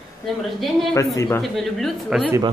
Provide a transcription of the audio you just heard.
С днем рождения. Спасибо. Я тебя люблю, целую. Спасибо.